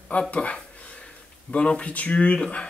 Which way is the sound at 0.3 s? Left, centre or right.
Left.